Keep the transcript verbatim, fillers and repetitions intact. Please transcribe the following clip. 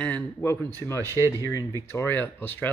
And welcome to my shed here in Victoria, Australia.